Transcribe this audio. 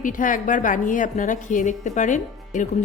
পিঠা একবার বানিয়ে আপনারা খেয়ে দেখতে পারেন। এরকম।